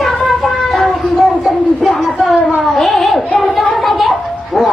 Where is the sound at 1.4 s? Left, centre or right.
Centre.